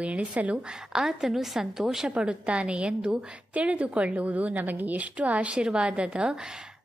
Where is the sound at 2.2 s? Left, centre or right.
Right.